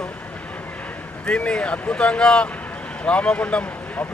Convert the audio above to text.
దీన్ని అద్భుతంగా రామగుండం.